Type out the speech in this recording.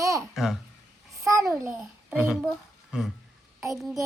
ആ. സാധനമില്ലേ, റെയിൻബോ, അതിന്റെ.